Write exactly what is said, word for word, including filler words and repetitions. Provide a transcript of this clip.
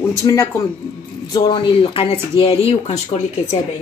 ونتمنىكم تزوروني القناة ديالي، وكنشكر اللي كيتابعني.